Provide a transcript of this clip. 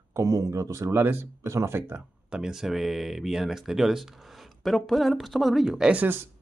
común en otros celulares, eso no afecta. También se ve bien en exteriores, pero pueden haber puesto más brillo. Ese es